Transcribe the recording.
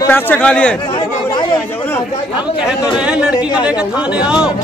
पैसे खा लिए। हम कह तो रहे हैं लड़की को लेकर थाने आओ।